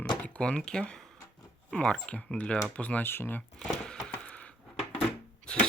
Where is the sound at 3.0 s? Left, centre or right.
Left.